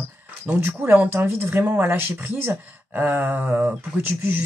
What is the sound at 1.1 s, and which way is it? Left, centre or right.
Speech, right.